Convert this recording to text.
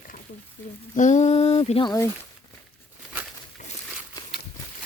เออ พี่น้องเอ้ย